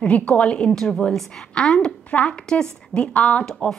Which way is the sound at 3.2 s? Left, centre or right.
Left.